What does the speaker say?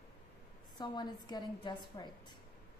Someone is getting desperate.